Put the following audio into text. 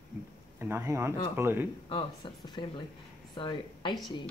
And now, hang on, it's blue. Oh, so it's the family. So 80.